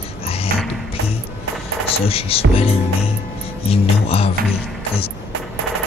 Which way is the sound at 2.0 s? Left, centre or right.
Left.